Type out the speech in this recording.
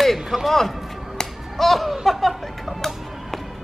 Come on. Oh, come on.